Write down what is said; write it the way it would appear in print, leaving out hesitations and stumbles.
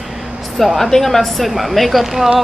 So I think I'm about to take my makeup off.